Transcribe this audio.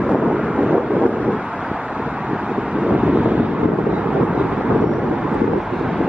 (no speech)